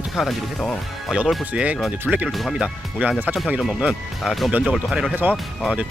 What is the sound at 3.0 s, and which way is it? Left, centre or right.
Speech, right.